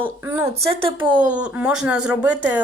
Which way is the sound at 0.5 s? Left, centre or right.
Right.